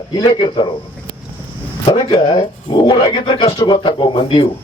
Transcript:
ಇಲ್ಲೇಕಿರ್ತಾರ ಅವ್ರು. ಅದಕ್ಕೆ ಊರಾಗಿದ್ರೆ ಕಷ್ಟ ಗೊತ್ತಾಕೋ ಮಂದಿವು.